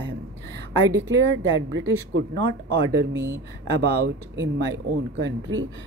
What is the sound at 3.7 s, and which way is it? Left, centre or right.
Speech, right.